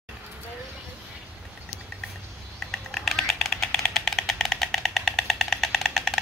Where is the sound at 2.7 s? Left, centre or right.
Centre.